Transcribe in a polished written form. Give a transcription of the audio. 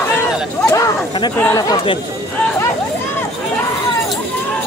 Karena tidak ada.